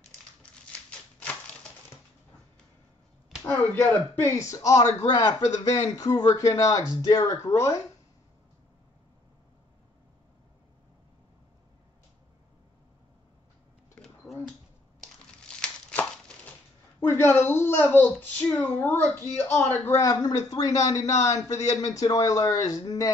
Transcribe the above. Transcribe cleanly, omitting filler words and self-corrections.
All right, we've got a base autograph for the Vancouver Canucks, Derek Roy. Derek Roy. We've got a level 2 rookie autograph, number 399 for the Edmonton Oilers,